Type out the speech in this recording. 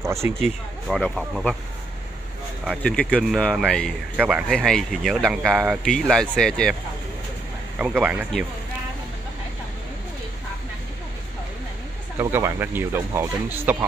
Cò xiên chi, cò đậu phộng vân vân. Trên cái kênh này các bạn thấy hay thì nhớ đăng ký, like, share cho em. Cảm ơn các bạn rất nhiều. Cảm ơn các bạn rất nhiều đã ủng hộ đến Stop.